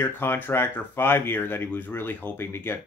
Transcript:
Contract or 5-year that he was really hoping to get.